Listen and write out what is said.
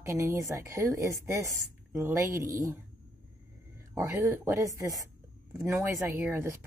And he's like, who is this lady? Or what is this noise I hear of this